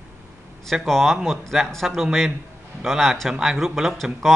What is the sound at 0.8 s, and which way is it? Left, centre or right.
Speech, centre.